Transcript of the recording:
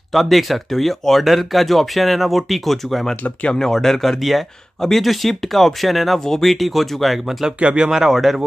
तो आप देख सकते हो ये ऑर्डर का जो ऑप्शन है ना वो टिक हो चुका है, मतलब कि हमने ऑर्डर कर दिया है। अब ये जो शिफ्ट का ऑप्शन है ना वो भी टिक हो चुका है, मतलब कि अभी हमारा ऑर्डर वो